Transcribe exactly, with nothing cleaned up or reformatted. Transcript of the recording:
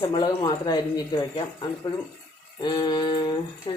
പച്ചമുളക് മാത്രം അരിഞ്ഞിട്ട് വയ്ക്കാം. അപ്പോഴും.